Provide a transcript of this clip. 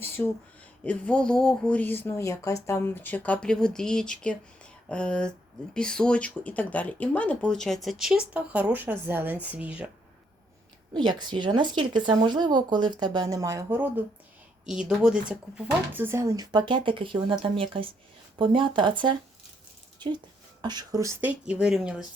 Всю вологу різну, якась там чи каплі водички, пісочку і так далі. І в мене виходить чиста, хороша зелень свіжа. Ну, як свіжа? Наскільки це можливо, коли в тебе немає городу і доводиться купувати цю зелень в пакетиках, і вона там якась пом'ята, а це, чуєте, аж хрустить і вирівнялось.